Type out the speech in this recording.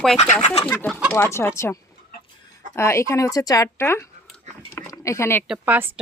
কয়েকটা আছে, তিনটা। ও আচ্ছা আচ্ছা, এখানে হচ্ছে চারটা, এখানে একটা পাঁচটা।